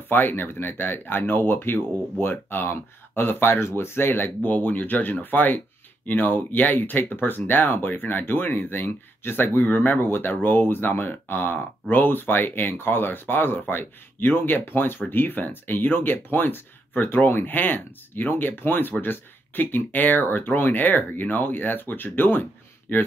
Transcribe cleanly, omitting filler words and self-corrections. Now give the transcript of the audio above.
Fight and everything like that. I know what other fighters would say, like, well, when you're judging a fight, you know, yeah, you take the person down, but if you're not doing anything, just like we remember with that Rose fight and Carla Esparza fight, you don't get points for defense, and you don't get points for throwing hands. You don't get points for just kicking air or throwing air. You know, that's what you're doing. You're